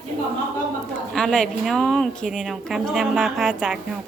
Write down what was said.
เอาเลยพี่น้องคลิปนี้น้องคำจะนำลาพาจากน้อง